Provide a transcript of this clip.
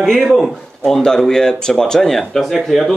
Vergebung. On daruje przebaczenie. Das erklärt